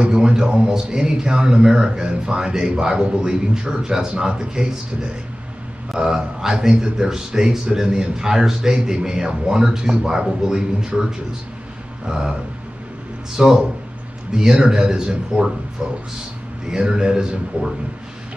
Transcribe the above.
Go into almost any town in America and find a Bible-believing church. That's not the case today. I think that there's states that in the entire state they may have one or two Bible-believing churches. So the internet is important, folks. The internet is important.